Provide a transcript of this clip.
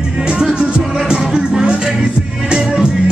Bitches tryna copy when they see European.